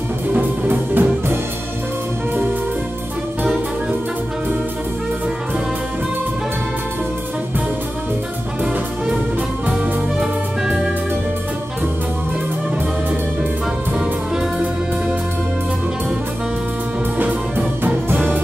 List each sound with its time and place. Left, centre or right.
0.3 s music: right
17.2 s music: right